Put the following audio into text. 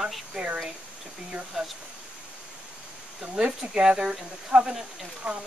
Josh Berry to be your husband, to live together in the covenant and promise.